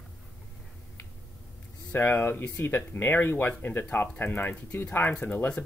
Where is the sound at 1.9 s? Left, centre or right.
Left.